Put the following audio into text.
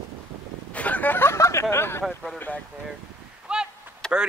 My brother back there. What? Birdie.